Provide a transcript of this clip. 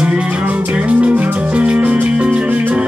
Alguém nascer.